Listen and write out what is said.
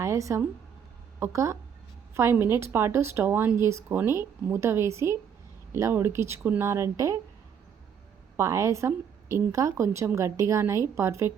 పాయసం ఒక 5 మినిట్స్ పాటు stove on చేసుకొని మూత వేసి ఇలా ఉడికించుకున్నారంటే పాయసం ఇంకా కొంచెం గట్టిగానై పర్ఫెక్ట్.